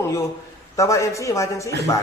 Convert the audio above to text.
อยู่ แต่ว่าเอฟซีว่าจังซี่บาด